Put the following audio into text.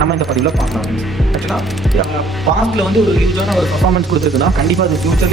நம்ம இந்த பதிவில் பார்க்கலாம். ஆக்சுவலாக பாஸ்ட்டில் வந்து ஒரு ஹியூஜான ஒரு பர்ஃபார்மன்ஸ் கொடுத்துருக்குன்னா கண்டிப்பாக அது ஃபியூச்சர்.